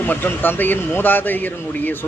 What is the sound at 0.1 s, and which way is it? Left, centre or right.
Speech, left.